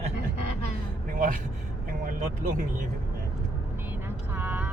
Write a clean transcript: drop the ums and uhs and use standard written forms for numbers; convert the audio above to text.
นึกว่ารถลงนี้ นี่นะคะ